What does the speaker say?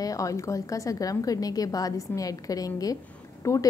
Oil को हल्का सा गर्म करने के बाद इसमें ऐड करेंगे 2।